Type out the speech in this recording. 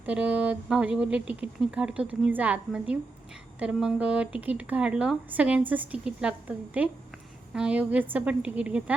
तर भाऊजी बोलले, तिकीट मी काढतो, तुम्ही जा आतमध्ये. तर मग तिकीट काढलं. सगळ्यांचंच तिकीट लागतं तिथे. योगेशचं पण तिकीट घेतात.